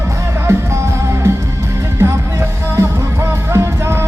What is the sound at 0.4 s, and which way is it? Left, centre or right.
Music, right.